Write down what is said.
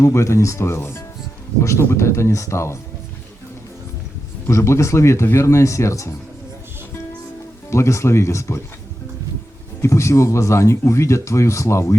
Бы это ни стоило, во что бы то это ни стало. Боже, благослови это верное сердце. Благослови, Господь. И пусть его глаза, они увидят Твою славу.